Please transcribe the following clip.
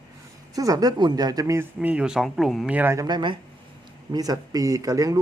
ซึ่งสัตว์เลือดอุ่นเนี่ยจะมีอยู่ 2 กลุ่มมีอะไรจำได้ไหม มีสัตว์ปีกกับเลี้ยงลูก